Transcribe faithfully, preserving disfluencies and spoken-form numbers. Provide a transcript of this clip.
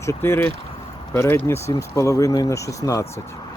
чотири, передні сім з половиною на шістнадцять.